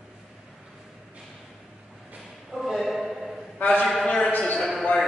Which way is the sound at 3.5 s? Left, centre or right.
Left.